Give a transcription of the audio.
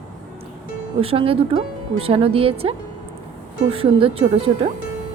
ওর সঙ্গে দুটো কুশানও দিয়েছে, খুব সুন্দর ছোট ছোট।